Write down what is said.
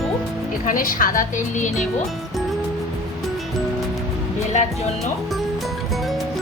এখানে সাদা তেল নিয়ে নেব বেলার জন্য।